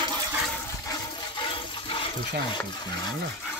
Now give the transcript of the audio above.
To'shani qilib.